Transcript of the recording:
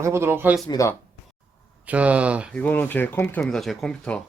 해보도록 하겠습니다. 자, 이거는 제 컴퓨터입니다. 제 컴퓨터.